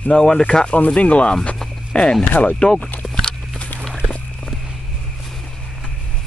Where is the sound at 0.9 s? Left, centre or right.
Left.